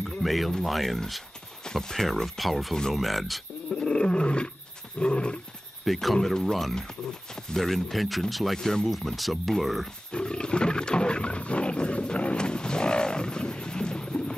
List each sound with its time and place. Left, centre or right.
0.2 s speech: centre
3.7 s roar: centre
4.9 s roaring cats: left
5.9 s speech: centre
8.5 s speech: centre
8.8 s speech: centre
10.1 s wild animals: centre